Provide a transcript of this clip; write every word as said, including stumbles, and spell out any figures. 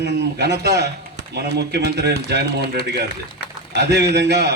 ఘనత మన ముఖ్యమంత్రి జగన్మోహన్ రెడ్డి గారిది. అదేవిధంగా.